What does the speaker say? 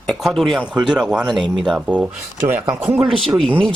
에콰도리안 골드라고 하는 애입니다. 뭐 좀 약간 콩글리시로.